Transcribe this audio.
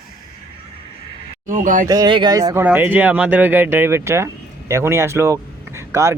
তো গাইস, তো এই গাইস, এই যে আমাদের ওই গাড়ির ড্রাইভারটা এখনই আসলো। কার?